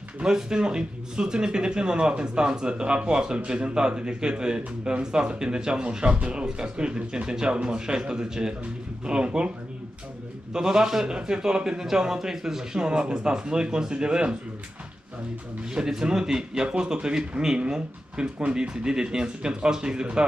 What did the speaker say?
Noi susținem pe deplin, onorată instanță, rapoartele prezentate de către instanța penitenciară numărul 7 Rusca, cât și de penitenciarul numărul 16 Pruncul. Totodată, referitor la penitenciarul numărul 13 și onorată instanță, noi considerăm că deținutii i-a fost oferit minimum pentru condiții de detenție pentru a-și executa.